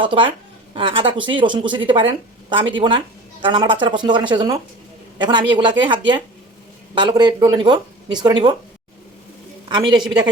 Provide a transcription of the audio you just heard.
অথবা আদা কুচি, রসুন কুচি দিতে পারেন। তো আমি দিব না, কারণ আমার বাচ্চারা পছন্দ করে না সেজন্য। এখন আমি এগুলাকে হাত দিয়ে ভালো করে ডলে নিব, মিক্স করে নিব। আমি রেসিপি দেখাই।